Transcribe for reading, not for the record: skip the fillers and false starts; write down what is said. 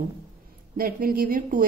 That will give you 2.